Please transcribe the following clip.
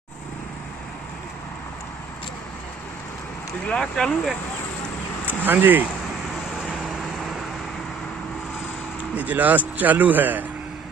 इजलास चालू है। हाँ जी, इजलास चालू है।